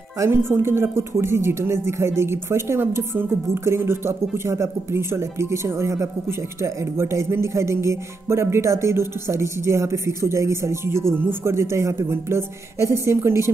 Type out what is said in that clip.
I mean phone के अंदर आपको थोड़ी सी जिटरनेस दिखाई देगी। फर्स्ट टाइम आप जब फोन को बूट करेंगे दोस्तों आपको कुछ यहाँ पे आपको pre install application और यहाँ पे आपको कुछ एक्स्ट्रा एडवर्टाइजमेंट दिखाई देंगे, बट अपडेट आते ही दोस्तों सारी चीज़ें यहाँ पे फिक्स हो जाएगी, सारी चीज़ों को रिमूव कर देता है यहाँ पे वन प्लस। ऐसे सेम कंडीशन।